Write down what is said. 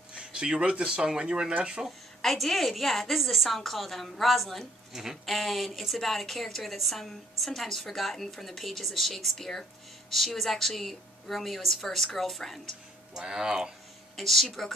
So you wrote this song when you were in Nashville? I did, yeah. This is a song called Rosaline, and it's about a character that's sometimes forgotten from the pages of Shakespeare. She was actually Romeo's first girlfriend. Wow. And she broke